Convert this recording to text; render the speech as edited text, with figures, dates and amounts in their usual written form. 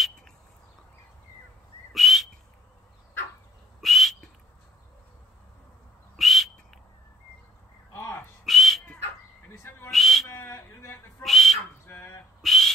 Ash, can you send me one of them, you know, the frying pans?